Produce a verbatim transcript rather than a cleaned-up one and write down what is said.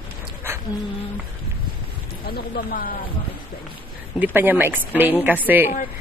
Mm, ano ko ba ma-explain? Hindi pa niya ma-explain kasi.